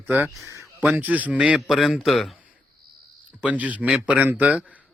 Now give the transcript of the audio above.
25 मे पर्यंत, 25 मे पर्यंत.